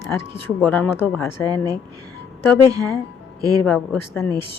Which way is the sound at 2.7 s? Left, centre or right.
Left.